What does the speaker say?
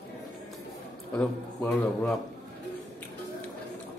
Etu pura.